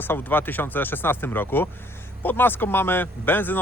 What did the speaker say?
Powstał w 2016 roku. Pod maską mamy benzynowy.